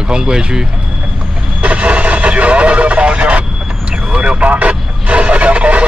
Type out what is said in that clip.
空过去。 9268 9268。